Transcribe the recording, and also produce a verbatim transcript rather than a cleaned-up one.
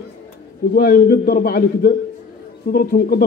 القوايم قد أربعة لكده صدرتهم قدر.